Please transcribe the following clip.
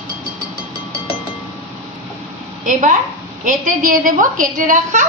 এবার এতে দিয়ে দেব কেটে রাখা